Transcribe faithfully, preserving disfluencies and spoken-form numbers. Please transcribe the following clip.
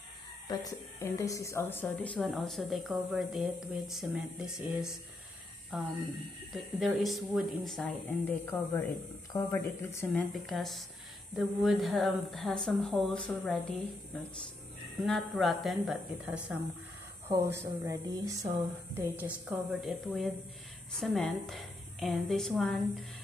But and this is also, this one also, they covered it with cement. This is, um, th there is wood inside, and they cover it covered it with cement because the wood have, has some holes already. It's not rotten, but it has some holes already. So they just covered it with cement. And this one,